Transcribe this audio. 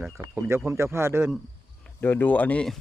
นะครับผมเดี๋ยวผมจะพาเดิน เดินดูอันนี้